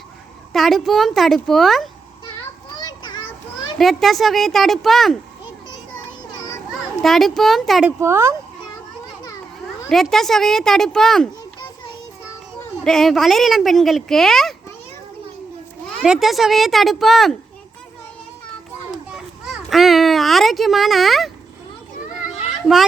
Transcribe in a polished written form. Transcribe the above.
தடுப்போம் தடுப்போம், இரத்த சோகையை தடுப்போம். தடுப்போம் தடுப்போம், இரத்த சோகையை தடுப்போம். வளரிளம் பெண்களுக்கு இரத்த சோகையை தடுப்போம். ஆரோக்கியமான.